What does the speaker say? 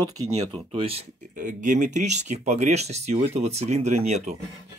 Нету. То есть геометрических погрешностей у этого цилиндра нету.